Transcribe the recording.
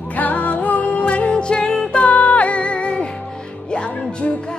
Kamu mencintai yang juga.